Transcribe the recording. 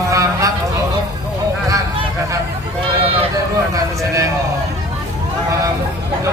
ความรักเคารพพระองค์ท่านนะครับแล้วเราได้ร่วมกันแสดงออก ความ